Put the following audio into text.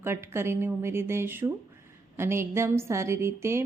Cut કરીને ઉમેરી દઈશું અને એકદમ સારી રીતે.